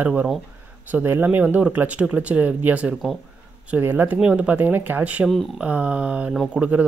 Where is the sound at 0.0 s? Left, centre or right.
Right.